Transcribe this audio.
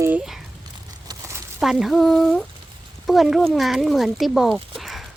ปั๋นหื้อเปื้อนร่วมงานเหมือนตี้บอก